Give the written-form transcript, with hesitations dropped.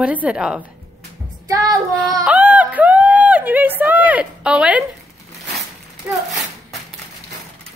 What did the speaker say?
What is it of? Star Wars. Oh, cool! You guys saw it. Owen? Look.